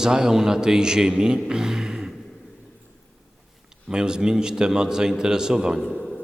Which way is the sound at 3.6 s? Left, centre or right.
Centre.